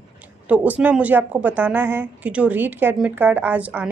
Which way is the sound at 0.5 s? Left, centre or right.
Centre.